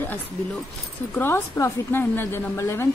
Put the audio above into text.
As below. So gross ப்ராஃபிட்னா என்னது? நம்ம 11.